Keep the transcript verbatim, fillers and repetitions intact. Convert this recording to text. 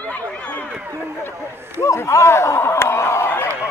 Oh!